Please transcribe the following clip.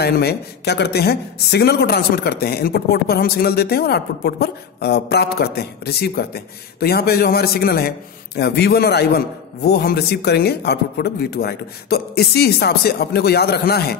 Line में क्या करते हैं, सिग्नल को ट्रांसमिट करते हैं। इनपुट पोर्ट पर हम सिग्नल देते हैं और आउटपुट पोर्ट पर प्राप्त करते हैं, रिसीव करते हैं। तो यहाँ पे जो हमारे सिग्नल है V1 और I1, वो हम रिसीव करेंगे आउटपुट पोर्ट पर V2 और I2। तो इसी हिसाब से अपने को याद रखना है।